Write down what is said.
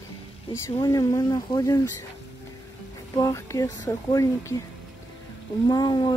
И сегодня мы находимся в парке Сокольники в Малом.